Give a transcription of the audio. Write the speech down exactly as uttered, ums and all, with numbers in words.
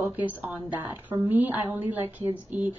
Focus on that. For me, I only let kids eat.